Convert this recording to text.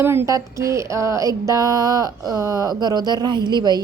म्हणतात की एकदा गरोदर राहिली बाई.